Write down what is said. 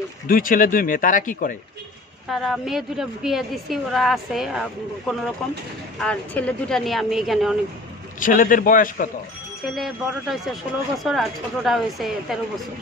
দুই ছেলে দুই মেয়ে, তারা কি করে? তারা মেয়ে দুটা বিয়ে দিছি, ওরা আছে কোনো রকম, আর ছেলে দুটা নিয়ে আমি এখানে অনেক। ছেলেদের বয়স কত? ছেলে বড়টা হয়েছে 16 বছর আর ছোটটা হয়েছে 13 বছর।